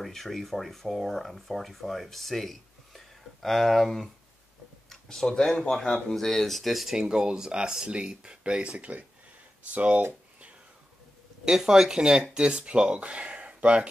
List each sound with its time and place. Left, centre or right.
0.0 s speech: centre
7.0 s speech: centre; by 10.0 s right
11.4 s speech: centre